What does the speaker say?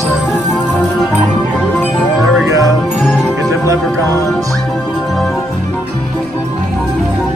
There we go. Get them leprechauns.